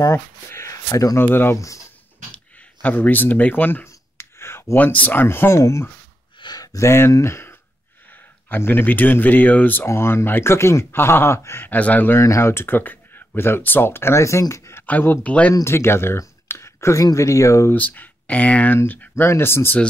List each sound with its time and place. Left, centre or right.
0.1 s speech: left
1.2 s speech: left
6.4 s a sound: left
6.9 s speech: left
9.8 s speech: left
11.7 s speech: left
12.2 s speech: left
14.9 s speech: left
15.6 s speech: left
17.7 s speech: left
19.2 s speech: left